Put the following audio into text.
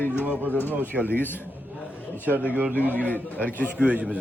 Cuma pazarına hoş geldiniz. İçeride gördüğünüz gibi erkek güvecimiz.